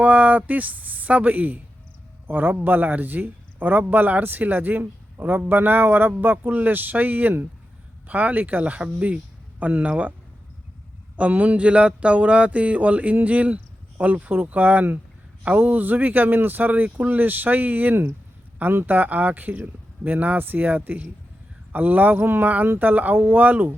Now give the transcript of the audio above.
সামাওয়াতিস সাবঈ ওয়া রব্বাল আরজি ওয়া রব্বাল আরশিল আজিম রব্বানা ওয়া রব্বা কুল্লি শাইইন ফালিকাল হাব্বি ওয়ান নাওয়া ওয়া মুনজিলাত তাওরাতি ওয়াল ইনজিল ওয়াল ফুরকান আউযু বিকা মিন শাররি কুল্লি শাইইন আনতা আখিজুন বিনাসিয়াতিহি আল্লাহুম্মা আনতাল আউয়ালু।